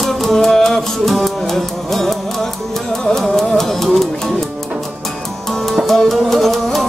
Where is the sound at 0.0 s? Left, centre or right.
Centre.